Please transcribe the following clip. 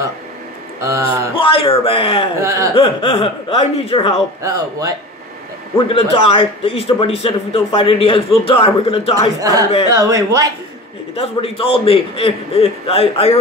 Spider-Man! I need your help. Uh-oh, what? We're gonna die. The Easter Bunny said if we don't find any eggs, we'll die. We're gonna die, Spider-Man. Oh, wait, what? That's what he told me. I